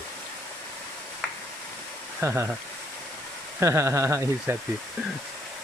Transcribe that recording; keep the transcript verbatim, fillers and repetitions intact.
He's happy.